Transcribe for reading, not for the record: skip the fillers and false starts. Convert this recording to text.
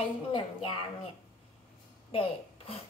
หนังยางเนี่ย แต่